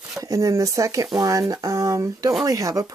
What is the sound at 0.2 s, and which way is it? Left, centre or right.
Speech, right.